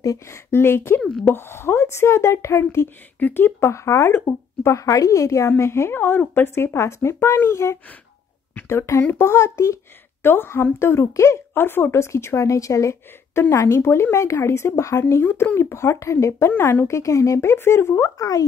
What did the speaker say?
लेकिन बहुत ज़्यादा ठंड थी क्योंकि पहाड़ी एरिया में है और ऊपर से पास में पानी है, तो ठंड बहुत थी। तो हम तो रुके और फोटोज़ खिंचवाने चले। तो नानी बोली मैं गाड़ी से बाहर नहीं उतरूंगी, बहुत ठंड है। पर नानू के कहने पे फिर वो आई।